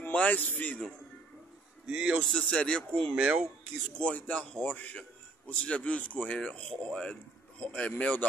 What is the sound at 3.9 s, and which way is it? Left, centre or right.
Speech, left.